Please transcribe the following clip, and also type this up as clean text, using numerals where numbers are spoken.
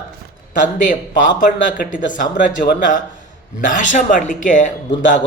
ತಂದೆ ಪಾಪಣ್ಣ ಕಟ್ಟಿದ ಸಾಮ್ರಾಜ್ಯವನ್ನು ನಾಶ ಮಾಡಲಿಕ್ಕೆ ಮುಂದಾಗೋ.